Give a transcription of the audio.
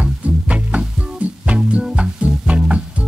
(no speech)